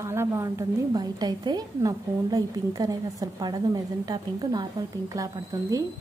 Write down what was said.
చాలా బాగుంటుంది. బయట అయితే నా ఫోన్లో ఈ పింక్ అనేది అసలు పడదు, magenta pink normal pink లా పడుతుంది.